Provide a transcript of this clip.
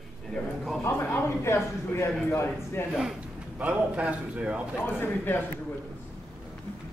Anyway. How many pastors do we have in the audience? Stand up. But I want pastors there. I'll take I want to see how many pastors are with us.